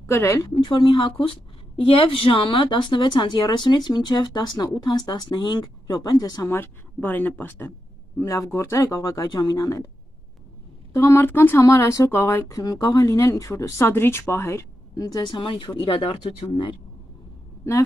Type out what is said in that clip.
կրել ինչ-որ մի հագուստ, եւ ժամը 16:30-ից մինչեւ 18:15 րոպեն ձեզ համար բարենպաստ է։ Լավ գործերը կարող եք այդ ժամին անել։ Տղամարդկանց համար այսօր կարող են լինել ինչ-որ սադրիչ պահեր, ձեզ համար ինչ-որ իրադարձություններ։ Նաև